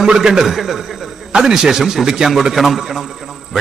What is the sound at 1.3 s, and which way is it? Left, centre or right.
Speech, centre.